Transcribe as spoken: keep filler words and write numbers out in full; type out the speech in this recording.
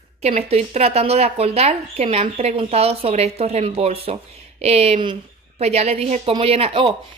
Que me estoy tratando de acordar que me han preguntado sobre estos reembolsos. Eh, pues ya les dije cómo llenar. Oh,